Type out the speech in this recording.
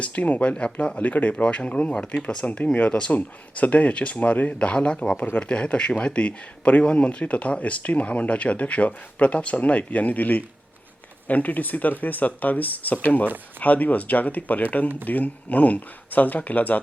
ST mobile ॲपला अलीकडे प्रवाशांकडून वाढती पसंती मिळत असून सध्या याचे सुमारे 10 लाख वापरकर्ते आहेत, अशी माहिती परिवहन मंत्री तथा ST महामंडळाचे अध्यक्ष प्रताप सरनाईक यांनी दिली. MTDCतर्फे 27 सप्टेंबर हा दिवस जागतिक पर्यटन दिन म्हणून साजरा केला जात.